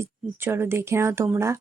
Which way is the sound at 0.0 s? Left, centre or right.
Right.